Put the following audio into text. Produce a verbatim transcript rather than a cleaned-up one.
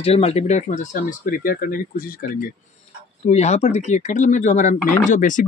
Digital multimeter की मदद से हम इसको रिपेयर करने की कोशिश करेंगे। तो यहाँ पर देखिए केटल में जो हमारा मेन जो बेसिक।